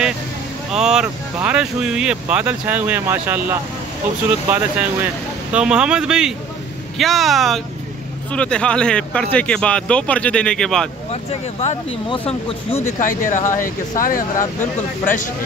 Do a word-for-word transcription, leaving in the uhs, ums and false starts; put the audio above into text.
और बारिश हुई हुई है, बादल छाए हुए हैं, माशाअल्लाह खूबसूरत बादल छाए हुए हैं। तो मोहम्मद भाई, क्या सूरत हाल है पर्चे के बाद, दो पर्चे देने के बाद? पर्चे के बाद भी मौसम कुछ यूँ दिखाई दे रहा है कि सारे हजरात बिल्कुल फ्रेश।